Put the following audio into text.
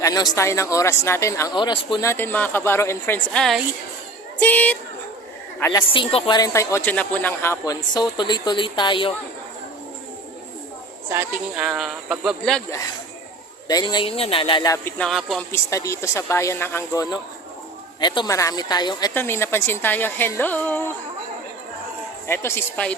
Announce tayo ng oras natin. Ang oras po natin, mga kabaro and friends, ay tit! Alas 5:48 na po ng hapon. So tuloy-tuloy tayo sa ating pagbablog. Dahil ngayon nga nalalapit na nga po ang pista dito sa bayan ng Angono. Eto, marami tayong, eto may napansin tayo. Hello! Eto si Spider.